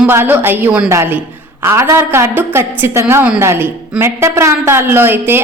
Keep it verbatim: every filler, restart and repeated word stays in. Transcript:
కుటుంబాలు అయి ఉండాలి. ఆధార్ కార్డు ఖచ్చితంగా ఉండాలి. మెట్ట ప్రాంతాల్లో అయితే.